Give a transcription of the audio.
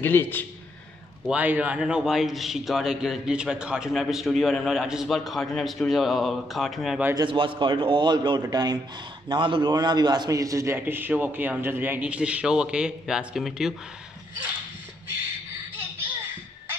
Glitch. Why? I don't know why she got a glitch by Cartoon Network Studio. I don't know. I just watch Cartoon Network Studio or Cartoon Network. I just watch Cartoon all the time. Now I'm a grown up. You ask me to just react this show, okay? I'm just reacting to this show, okay? You asking me to?